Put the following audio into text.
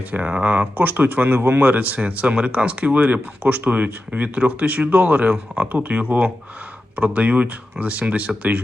Коштують вони в Америці, це американський виріб, коштують від 3000 доларів, а тут його продають за 70 тисяч.